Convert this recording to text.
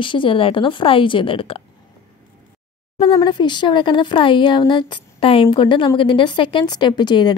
Fish ചെറുതായിട്ടൊന്ന് fry ചെയ്തെടുക്കാം. അപ്പം നമ്മുടെ ഫിഷ് അവിടെ കിടന്ന് ഫ്രൈ ആവുന്ന ടൈം കൊണ്ട് നമുക്കിതിന്റെ സെക്കൻഡ് സ്റ്റെപ്പ് ചെയ്തെടുക്കാം.